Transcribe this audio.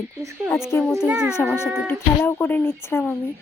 আজকের মতো এই জিনিস আমার সাথে একটু খেলাও করে নিচ্ছিলাম আমি।